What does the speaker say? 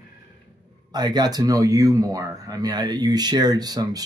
I got to know you more. I mean, you shared some